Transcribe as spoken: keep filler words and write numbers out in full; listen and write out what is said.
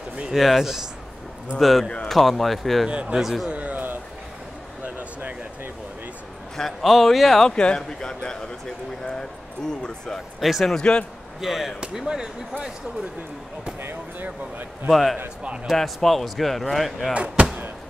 To me, Yeah, it's just the con life. Yeah, Yeah, thanks busy. for uh, letting us snag that table at A S I N. Had, Oh yeah, okay. Had we got that other table we had, ooh, it would have sucked. A S I N was good, Yeah, we might have, we probably still would have been okay over there, but I, but that spot helped. That spot was good, right? Yeah. Yeah.